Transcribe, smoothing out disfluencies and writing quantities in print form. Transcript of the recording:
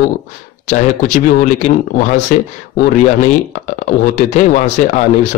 चाहे कुछ भी हो, लेकिन वहां से वो रिहा नहीं होते थे, वहां से आ नहीं सकते।